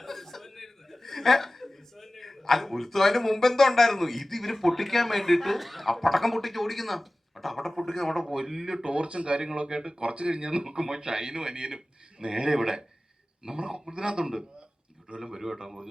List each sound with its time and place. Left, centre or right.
0.0 s speech: centre
8.2 s speech: centre
15.1 s speech: right